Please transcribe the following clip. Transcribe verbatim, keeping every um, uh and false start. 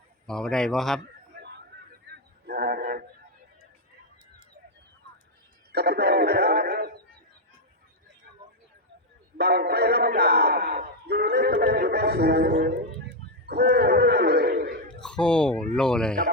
บอกได้บ่ครับ กับพี่น้องนะครับ บังไฟลำดาบอยู่ในตำแหน่งที่บ่สูง โคโลเลย โคโลเลย